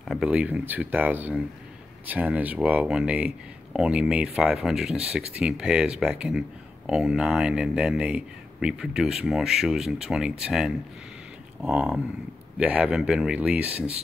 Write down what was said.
I believe in 2010 as well, when they only made 516 pairs back in 09, and then they reproduced more shoes in 2010. They haven't been released since